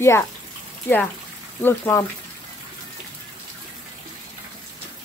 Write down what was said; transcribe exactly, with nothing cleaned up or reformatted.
Yeah. Yeah. Look, Mom.